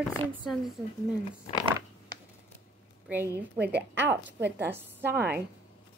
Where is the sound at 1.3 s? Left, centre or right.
Left.